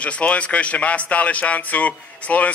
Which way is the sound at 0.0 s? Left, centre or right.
Left.